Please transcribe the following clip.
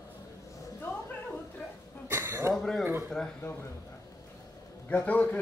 Доброе утро. Доброе утро. Доброе утро. Готовы к